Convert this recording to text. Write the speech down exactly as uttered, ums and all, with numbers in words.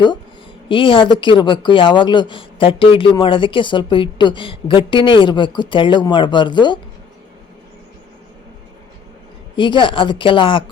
ಈ ಹದಕ್ಕಿರಬೇಕು. ಯಾವಾಗಲೂ ತಟ್ಟೆ ಇಡ್ಲಿ ಮಾಡೋದಕ್ಕೆ ಸ್ವಲ್ಪ ಹಿಟ್ಟು ಗಟ್ಟಿನೇ ಇರಬೇಕು, ತೆಳ್ಳಗೆ ಮಾಡಬಾರ್ದು. ಈಗ ಅದಕ್ಕೆಲ್ಲ ಹಾಕಿ.